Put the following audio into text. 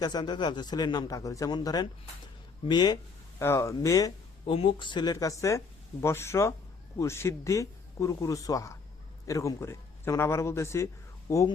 কাছে আনতে তাহলে ছেলের নামটা করে। যেমন ধরেন মেয়ে মেয়ে অমুক ছেলের কাছে বর্ষ সিদ্ধি কুরু কুরু সোহা, এরকম করে। যেমন আবার বলতেছি, ওং।